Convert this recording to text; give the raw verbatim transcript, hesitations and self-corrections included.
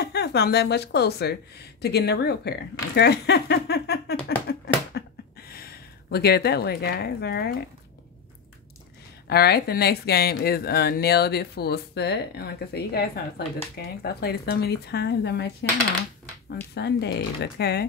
So I'm that much closer to getting a real pair, okay? Look at it that way, guys, all right? All right, the next game is uh, Nailed It Full Set. And like I said, you guys know how to play this game 'cause I played it so many times on my channel on Sundays, okay?